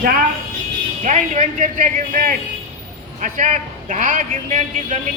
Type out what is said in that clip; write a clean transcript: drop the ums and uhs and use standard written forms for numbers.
ज्या जॉईंट व्हेंचरच्या गिरण्या आहेत, अशा 10 गिरण्यांची जमीन.